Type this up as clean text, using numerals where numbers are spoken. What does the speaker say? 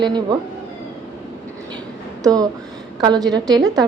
নিব। তো কালো জিরা টেলে।